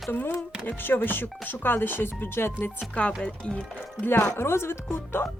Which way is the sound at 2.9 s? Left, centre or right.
Centre.